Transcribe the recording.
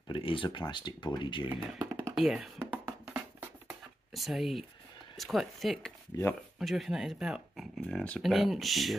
But it is a plastic bodied unit. Yeah. So it's quite thick. Yep. What do you reckon that is about? Yeah, it's about an inch.